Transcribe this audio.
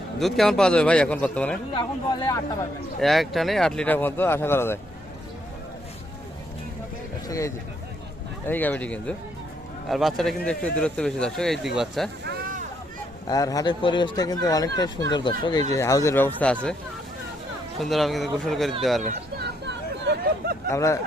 দুধ কেমন পাওয়া যাবে ভাই এখন বর্তমানে? এখন বলে 8টা পাবে। এক টানে 8 লিটার মতো আশা করা যায়। দর্শক, এই যে এই গাভিটি কিন্তু, আর বাচ্চাটা কিন্তু একটু দূরত্ব বেশি দর্শক, এই দিক বাচ্চা। আর হাটের পরিবেশটা কিন্তু অনেকটাই সুন্দর দর্শক। এই যে হাউজের ব্যবস্থা আছে, সুন্দরভাবে কিন্তু গোসল করে দিতে পারবে। আমরা।